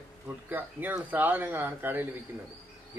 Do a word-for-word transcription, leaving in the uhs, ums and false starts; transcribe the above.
ഗുഡ്ക, ഇങ്ങനെയുള്ള സാധനങ്ങളാണ് കടയിൽ വിൽക്കുന്നത്.